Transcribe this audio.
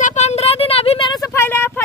15 दिन अभी मेरे से।